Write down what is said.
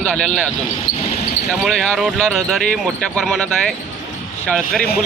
झालेलं नाही अजून. त्यामुळे ह्या रोडला रहदारी मोठ्या प्रमाणात आहे. शाळकरी मुलं.